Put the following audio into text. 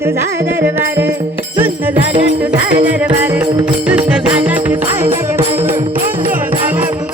तुझा दरबार, धुंद झाला तुझा दरबार, धुंद झाला तुझा दरबार.